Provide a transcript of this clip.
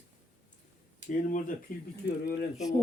Benim orada pil bitiyor öğlen sonra.